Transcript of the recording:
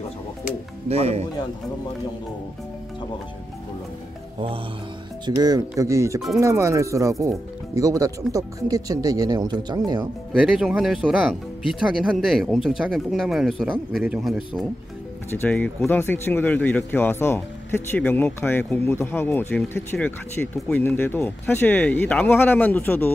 잡았고 네. 다른 분이 한 5마리 정도 잡아가셔야 걸로 알고. 와, 지금 여기 이제 뽕나무 하늘소라고 이거보다 좀 더 큰 개체인데 얘는 엄청 작네요. 외래종 하늘소랑 비슷하긴 한데 엄청 작은 뽕나무 하늘소랑 외래종 하늘소. 진짜 이 고등학생 친구들도 이렇게 와서 퇴치 명목하에 공부도 하고 지금 퇴치를 같이 돕고 있는데도 사실 이 나무 하나만 놓쳐도.